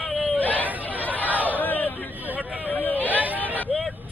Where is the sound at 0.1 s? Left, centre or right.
Centre.